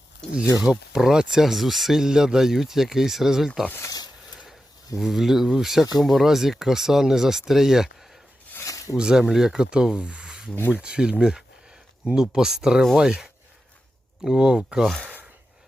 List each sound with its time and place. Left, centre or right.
0.5 s speech: centre
4.9 s speech: centre
8.6 s a sound: left
9.0 s speech: centre